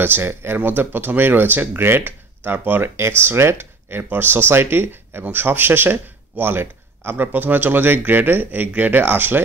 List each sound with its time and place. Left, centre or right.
0.0 s speech: right
0.6 s speech: right